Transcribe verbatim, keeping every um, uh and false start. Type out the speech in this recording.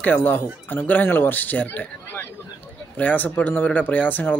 അള്ളാഹു അനുഗ്രഹങ്ങൾ വർഷിച്ചു തരട്ടെ. പ്രയാസപ്പെടുന്നവരുടെ പ്രയാസങ്ങൾ.